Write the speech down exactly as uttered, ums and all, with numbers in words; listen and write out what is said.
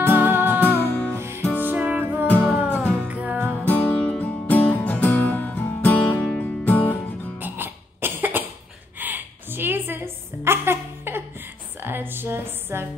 Gerbil go. Jesus, I'm such a sucker.